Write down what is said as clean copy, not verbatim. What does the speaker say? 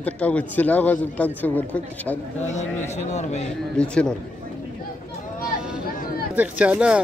تقوت السلعة وغادي نبقى نسول فيك شحال؟ هذا 240. 240. الصديق تاعنا.